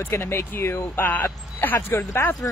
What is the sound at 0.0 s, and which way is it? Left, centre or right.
Speech, left.